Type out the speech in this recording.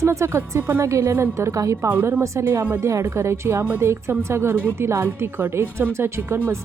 लसणाचा कच्चेपणा गेल्यानंतर काही पावडर मसाले यामध्ये ॲड करायचे. यामध्ये 1 चमचा घरगुती लाल तिखट, 1 चमचा चिकन मसाला.